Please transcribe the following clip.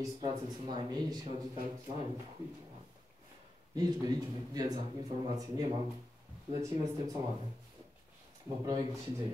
Miejsc pracy co najmniej, jeśli chodzi tam co najmniej, chuj to ma. Liczby, liczby, wiedza, informacje, nie mam. Lecimy z tym, co mamy. Bo projekt się dzieje.